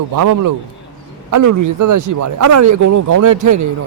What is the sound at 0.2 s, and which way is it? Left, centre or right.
Speech, right.